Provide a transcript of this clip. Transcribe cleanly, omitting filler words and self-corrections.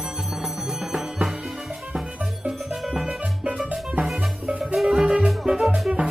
(no speech)